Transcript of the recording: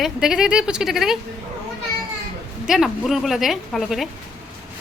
দেখে দেখে দেখে পুচকিটাকে দেখি, দে না বুড়োগুলো দে ভালো করে।